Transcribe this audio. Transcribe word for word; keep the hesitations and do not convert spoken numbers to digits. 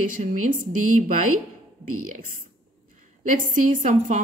Means d by dx. Let's see some form.